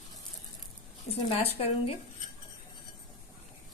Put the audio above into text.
इसमें मैश करूंगी।